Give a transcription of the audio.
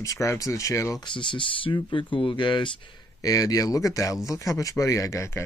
Subscribe to the channel because this is super cool, guys. And yeah, look at that. Look how much money I got, guys.